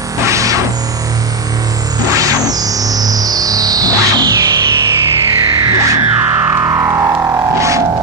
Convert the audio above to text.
(no speech)